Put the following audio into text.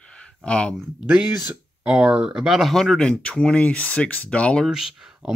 These are about $126 on